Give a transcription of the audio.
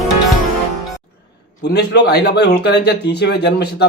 पुण्यश्लोक अहिल्याबाई होळकर यांच्या 300व्या जन्मशताब्दी.